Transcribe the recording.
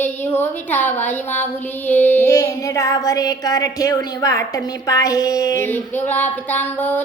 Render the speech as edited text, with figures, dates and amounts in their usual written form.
हो विठाबाई माऊली. हे निडावरे कर ठेवणी वाट मी पाहे. पिवळा पितांबर.